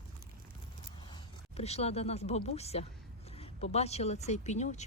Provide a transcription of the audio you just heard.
Прийшла до нас бабуся, побачила цей пеньочок.